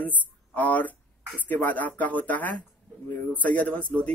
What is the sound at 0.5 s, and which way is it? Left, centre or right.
A man's voice, left.